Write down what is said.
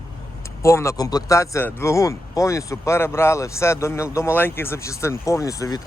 Повна комплектація, двигун повністю перебрали, все до маленьких запчастин, повністю від